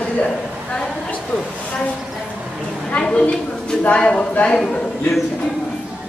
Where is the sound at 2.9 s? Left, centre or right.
Left.